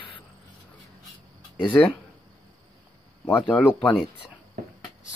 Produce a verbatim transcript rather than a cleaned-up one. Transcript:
You see? I want to look on it.